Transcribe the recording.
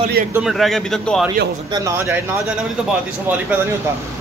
वाली 1-2 मिनट रह गए, अभी तक तो आ रही है, हो सकता है ना जाए, ना जाने वाली तो बात ही सवाल ही पैदा नहीं होता।